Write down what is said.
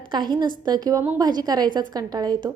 काही नसतं किंवा मग भाजी करायचाच कंटाळा येतो.